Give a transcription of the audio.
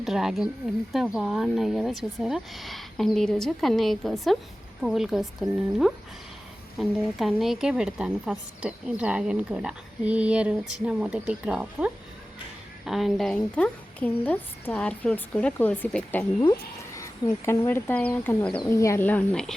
Dragon ఎంత బాగున్నాయి కదా చూసారా. అండ్ ఈరోజు కన్నయ్య కోసం పువ్వులు కోసుకున్నాను. అండ్ కన్నయ్యకే పెడతాను ఫస్ట్ ఈ డ్రాగన్ కూడా, ఈ ఇయర్ వచ్చిన మొదటి క్రాప్. అండ్ ఇంకా కింద స్టార్ ఫ్రూట్స్ కూడా కోసి పెట్టాను. మీకు కనబడతాయా? కనబడవు, ఉయ్యాల్లో ఉన్నాయి.